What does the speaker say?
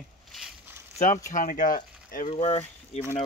Some kind of got everywhere, even though.